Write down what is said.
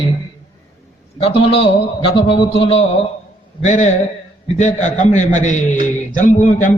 గత ప్రభుత్వంలో వేరే విద్యా కంపెనీ మరి జన్మభూమి.